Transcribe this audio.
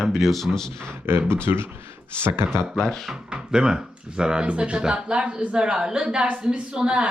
Biliyorsunuz bu tür sakatatlar, değil mi? Zararlı vücuda. Sakatatlar zararlı. Dersimiz sona